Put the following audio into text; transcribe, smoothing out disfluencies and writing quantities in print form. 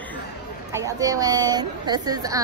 How y'all doing? This is